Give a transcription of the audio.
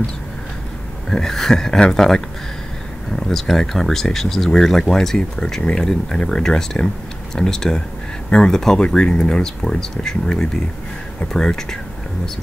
I have thought, like, I don't know, this guy conversation. This is weird. Like, why is he approaching me? I never addressed him. I'm just a member of the public reading the notice boards. I shouldn't really be approached unless